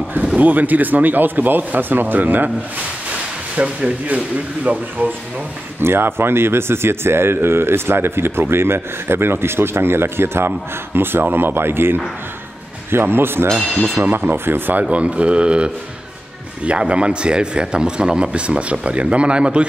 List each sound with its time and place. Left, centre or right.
0.4 s speech: right
3.5 s speech: right
4.6 s speech: right
5.8 s speech: right
11.0 s speech: right
14.9 s a man's voice: right